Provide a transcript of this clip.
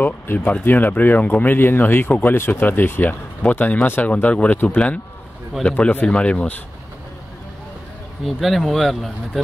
El partido en la previa con Comelli, él nos dijo cuál es su estrategia. ¿Vos te animás a contar cuál es tu plan? Después lo filmaremos. Mi plan es moverla, meter.